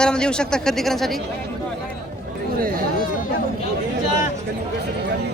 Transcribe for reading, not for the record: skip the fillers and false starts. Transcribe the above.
बाजारामध्ये येऊ शकता खरेदी करण्यासाठी.